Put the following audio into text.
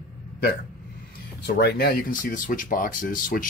There. So right now you can see the switch box is switched.